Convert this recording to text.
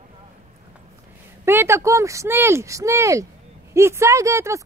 Peter, komm schnell, schnell. Ich zeige etwas.